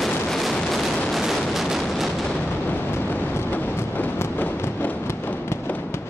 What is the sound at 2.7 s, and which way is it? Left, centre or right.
Vehicle, left.